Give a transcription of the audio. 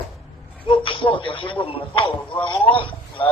ลูกโซ่เดี๋ยวจะบ่นมาโซ่ว่าโอ้ย